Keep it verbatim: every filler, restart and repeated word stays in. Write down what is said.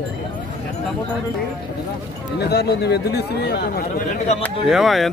ఎన్నిసార్లు నువ్వు ఎద్దులు ఇస్తుంది? ఏమా?